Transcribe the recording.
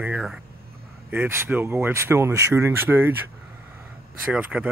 Here. It's still going. It's still in the shooting stage. See how it's got that